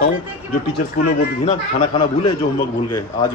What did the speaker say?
जो teacher school में बोलती थी ना, खाना खाना भूले जो होमवर्क भूल गए, आज।